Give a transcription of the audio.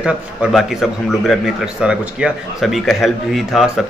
था और बाकी सब हम लोगों ने अपनी तरफ से सारा कुछ किया, सभी का हेल्प भी था, सब।